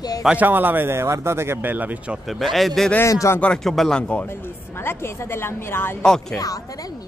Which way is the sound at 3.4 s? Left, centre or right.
Centre.